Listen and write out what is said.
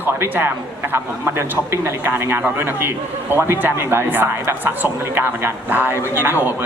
ขอให้พี่แจมนะครับผมมาเดินช้อปปิ้งนาฬิกาในงานเราด้วยนะพี่ เพราะว่าพี่แจมเอง ได้ครับ เป็นสายแบบสะสมนาฬิกาเหมือนกัน ได้เมื่อกี้นี่โอ้โห.